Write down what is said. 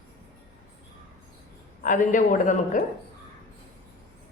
അതിന്റെ കൂടെ നമുക്ക്